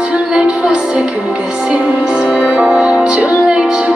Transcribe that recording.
Too late for second guessings. Too late to.